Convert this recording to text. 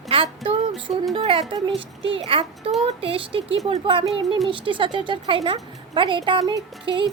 এত সুন্দর, এত মিষ্টি, এত টেস্টি, কি বলবো। আমি এমনি মিষ্টি সচরাচর খাই না, বাট এটা আমি খেয়েই।